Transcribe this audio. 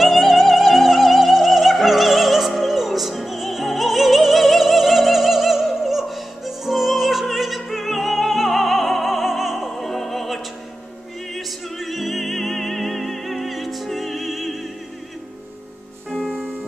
Zažeň pláč, myslící.